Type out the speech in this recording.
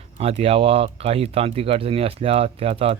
यावा. काही तांत्रिक अडचणी असल्यास त्याचा.